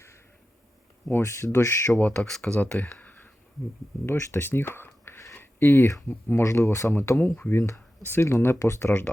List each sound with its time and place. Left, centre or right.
1.1 s speech: left
2.1 s speech: centre
2.6 s computer keyboard: centre
4.0 s speech: left
7.2 s speech: left